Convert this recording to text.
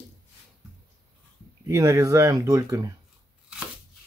И нарезаем дольками.